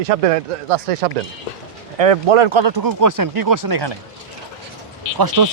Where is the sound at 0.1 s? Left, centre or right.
Right.